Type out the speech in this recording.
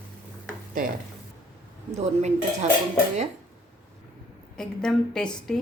तयार. 2 मिनटं झाकून ठेवूया. एकदम टेस्टी.